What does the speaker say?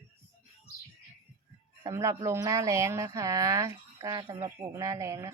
สำหรับลงหน้าแล้งนะคะกล้าสำหรับปลูกหน้าแล้งนะคะ